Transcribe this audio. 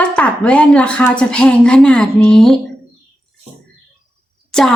ตัดแว่นราคาจะแพงขนาดนี้ จ